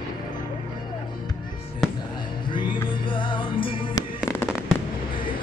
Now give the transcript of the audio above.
As I dream about movies.